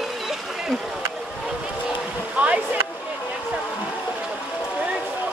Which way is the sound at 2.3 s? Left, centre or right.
Right.